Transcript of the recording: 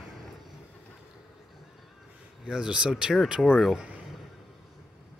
You guys are so territorial.